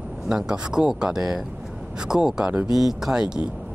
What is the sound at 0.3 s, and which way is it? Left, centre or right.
Speech, centre.